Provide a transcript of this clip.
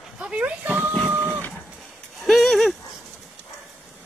Puppy Rico!